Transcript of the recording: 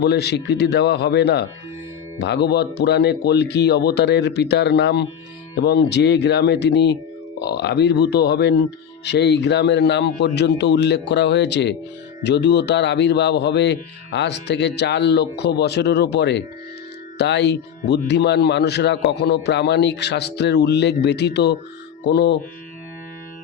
বলে স্বীকৃতি দেওয়া হবে না। ভাগবত পুরাণে কল্কি অবতারের পিতার নাম এবং যে গ্রামে তিনি আবির্ভূত হবেন সেই গ্রামের নাম পর্যন্ত উল্লেখ করা হয়েছে, যদিও তার আবির্ভাব হবে আজ থেকে 4 লক্ষ বছরেরও পরে। তাই বুদ্ধিমান মানুষেরা কখনো প্রামাণিক শাস্ত্রের উল্লেখ ব্যতীত কোনো।